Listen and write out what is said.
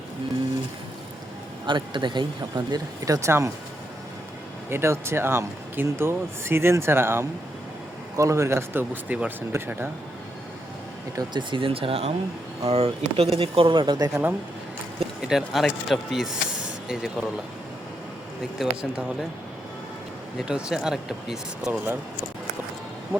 আরেকটা দেখাই আপনাদের, এটা হচ্ছে আম। এটা হচ্ছে আম, কিন্তু সিজন ছাড়া আম। কলবের গাছ তো বুঝতেই পারছেন বিষয়টা। এটা হচ্ছে সিজন ছাড়া আম। আর একটু আগে যে করলাটা দেখালাম, এটার আরেকটা পিস, এই যে করলা দেখতে পাচ্ছেন। তাহলে এটা হচ্ছে আরেকটা পিস করলার।